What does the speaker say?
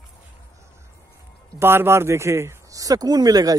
बार बार देखें, सुकून मिलेगा।